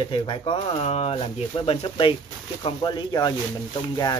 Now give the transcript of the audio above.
Thì phải có làm việc với bên Shopee, chứ không có lý do gì mình tung ra.